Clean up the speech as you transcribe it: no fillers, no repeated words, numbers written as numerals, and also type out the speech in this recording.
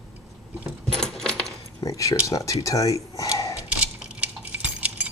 Make sure it's not too tight.